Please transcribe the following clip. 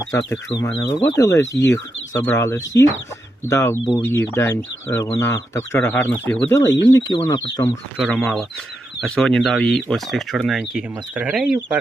Тих, що в мене виводились, їх забрали всі. Дав був їй в день, вона так вчора гарно всіх водила, індиків вона при тому, що вчора мала. А сьогодні дав їй ось цих чорненьких мастергреїв.